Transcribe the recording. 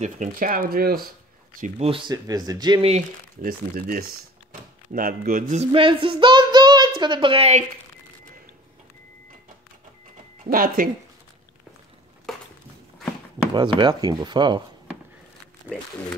Different chargers. She boosts it with the Jimmy. Listen to this. Not good. This man says, don't do it, it's gonna break. Nothing. It was working before. Making